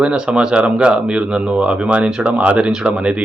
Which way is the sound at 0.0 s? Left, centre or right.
Centre.